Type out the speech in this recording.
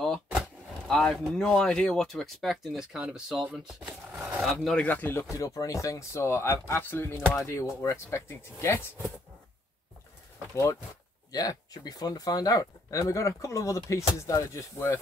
I've no idea what to expect in this kind of assortment. I've not exactly looked it up or anything, so I've absolutely no idea what we're expecting to get. But yeah, should be fun to find out. And then we've got a couple of other pieces that are just worth